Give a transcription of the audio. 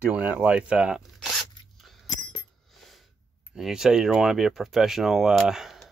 Doing it like that. And you say you want to be a professional.